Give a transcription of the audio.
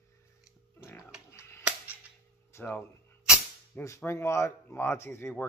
Now, so new spring mod seems to be working.